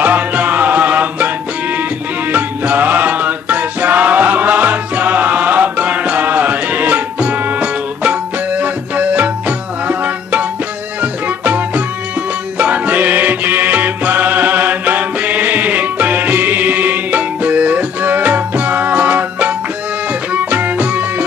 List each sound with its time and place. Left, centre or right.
0.0 s music: right
2.3 s music: right